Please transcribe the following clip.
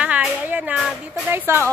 Ayan na. Dito guys, oh.